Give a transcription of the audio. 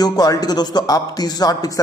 Quality को दोस्तों आप 360 पिक्सल।